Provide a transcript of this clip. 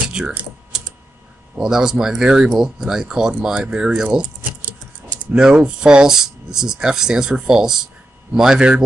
Integer. Well, that was my variable that I called my variable. No, false. This is F stands for false. My variable.